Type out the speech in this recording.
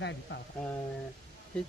ได้หรือเปล่า ที่